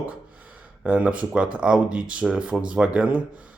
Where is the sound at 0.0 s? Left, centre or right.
Centre.